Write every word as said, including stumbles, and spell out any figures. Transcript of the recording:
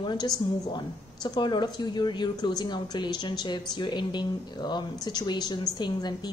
Want to just move on. So for a lot of you, you're you're closing out relationships, you're ending um, situations, things and people.